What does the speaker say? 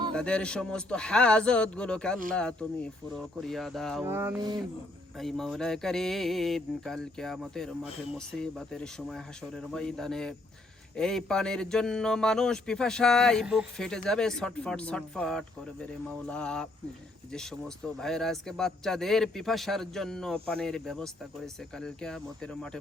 তাদের সমস্ত হাজত গুলোকে আল্লাহ তুমি পুরো করিয়া দাও। এই মাওলা করিম, কাল কিয়ামতের মাঠে মুসিবতের সময় হাসরের ময়দানে এই পানির জন্য মানুষ পিপাসায় বুক ফেটে যাবে, ছটফট ছটফট করবে রে মাওলা। যে সমস্ত ভাইয়েরা আজকে বাচ্চাদের পিপাসার জন্য পানির ব্যবস্থা করেছে, কাল কিয়ামতের মাঠে।